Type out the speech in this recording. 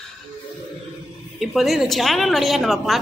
இப்போது இந்த சேனல் வழியாக நம்ம பார்க்க.